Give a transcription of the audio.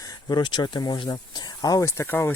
Вирощувати можна. А ось така ось.